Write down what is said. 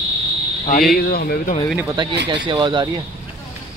यही तो हमें भी नहीं पता कि ये कैसी आवाज़ आ रही है।